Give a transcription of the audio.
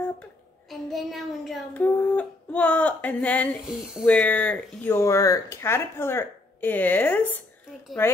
And then I want to draw more. Well, and then where your caterpillar is, right?